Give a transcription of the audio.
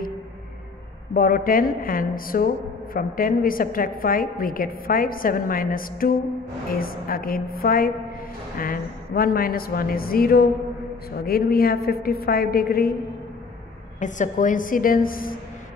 Borrow 10, and so from 10 we subtract 5, we get 5. 7 minus 2 is again 5, and 1 minus 1 is 0. So again we have 55 degree. It's a coincidence.